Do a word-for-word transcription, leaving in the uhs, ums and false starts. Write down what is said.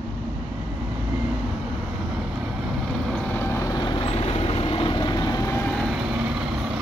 (no speech)